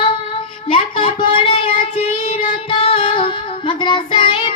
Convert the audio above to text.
লেখাপড়ায় আছি রত, মাদ্রাসায়।